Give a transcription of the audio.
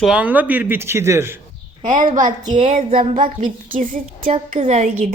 Soğanlı bir bitkidir. Her bahçeye zambak bitkisi çok güzel gider.